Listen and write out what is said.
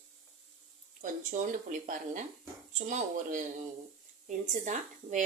கொஞ்சோண்டு புளி பாருங்கள், சும்மா ஒரு பிஞ்சு தான்.